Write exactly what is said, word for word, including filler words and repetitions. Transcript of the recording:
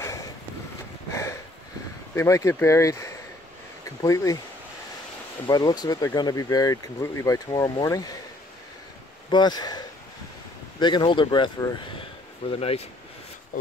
They might get buried completely, and by the looks of it, they're gonna be buried completely by tomorrow morning. But they can hold their breath for, for the night.